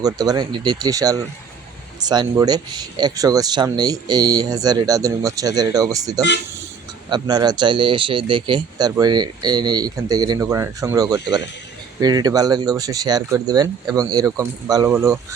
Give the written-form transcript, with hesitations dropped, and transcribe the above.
করতে পারেন। এটি ত্রিশাল সাইনবোর্ডের 100 গজ সামনেই এই হ্যাচারিটা, আধুনিক মৎস্য হ্যাচারিটা অবস্থিত। আপনারা চাইলে এসে দেখে তারপরে এখান থেকে রেণুপোনা সংগ্রহ করতে পারেন। ভিডিওটি ভালো লাগলে অবশ্যই শেয়ার করে দেবেন এবং এরকম ভালো ভালো।